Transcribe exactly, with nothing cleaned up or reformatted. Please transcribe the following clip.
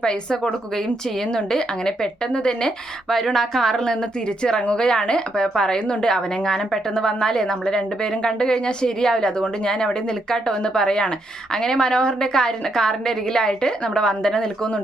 പൈസ കൊടുക്കുകയും ചെയ്യുന്നുണ്ട്. അങ്ങനെ പെട്ടെന്ന് തന്നെ വരുൺ ആ കാറിൽ നിന്ന് തിരിച്ചിറങ്ങുകയാണ്. അപ്പൊ പറയുന്നുണ്ട്, അവനെങ്ങാനും പെട്ടെന്ന് വന്നാലേ നമ്മൾ രണ്ടുപേരും കണ്ടു കഴിഞ്ഞാൽ ശരിയാവില്ല, അതുകൊണ്ട് ഞാൻ അവിടെ നിൽക്കാട്ടോ എന്ന് പറയാണ്. അങ്ങനെ മനോഹറിന്റെ കാറിന്റെ അരികിലായിട്ട് നമ്മുടെ വന്ദന നിൽക്കുന്നുണ്ട്.